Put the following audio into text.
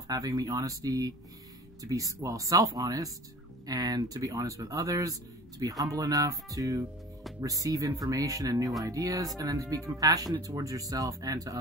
Having the honesty to be, well, self-honest and to be honest with others, to be humble enough to receive information and new ideas, and then to be compassionate towards yourself and to